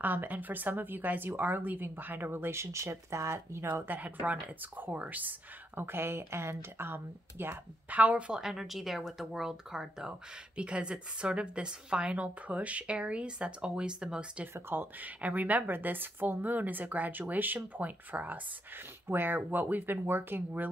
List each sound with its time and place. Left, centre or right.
0.0 s speech: right
3.3 s speech: right
3.9 s speech: right
4.9 s a woman's voice: right
5.8 s speech: right
7.9 s a woman's voice: right
8.3 s speech: centre
10.5 s a woman's voice: right
14.7 s speech: right
18.8 s speech: right